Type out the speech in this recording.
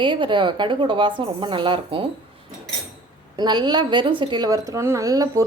கடுகோட வாசம் ரொம்ப நல்லாயிருக்கும். நல்லா வெறும் சட்டியில் வறுத்துட்டோம்னா நல்லா.